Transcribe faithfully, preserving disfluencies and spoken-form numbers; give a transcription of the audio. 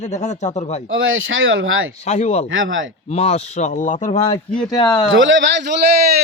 দেখা যাচ্ছে আতর ভাই। ও ভাই, শাহিওয়াল ভাই। শাহিওয়াল। হ্যাঁ ভাই। মাশাআল্লাহ আতর ভাই, কি এটা? ঝোলে ভাই, ঝোলে।